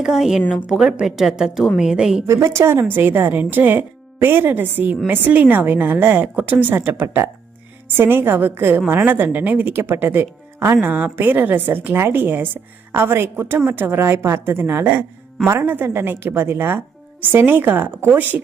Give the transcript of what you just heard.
என்னும் புகழ்பெற்ற தத்துவ மேதை விபச்சாரம் செய்தார் என்று பேரரசி மெஸ்லினாவினால குற்றம் சாட்டப்பட்டார். செனேகாவுக்கு மரண தண்டனை விதிக்கப்பட்டது. ஆனா பேரரசர் கிளாடியஸ் அவரை குற்றமற்றவராய் பார்த்ததுனால மரண தண்டனைக்கு பதிலா செனேகா கோஷி.